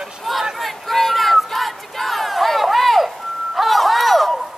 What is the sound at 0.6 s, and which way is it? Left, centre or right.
Battle cry, centre.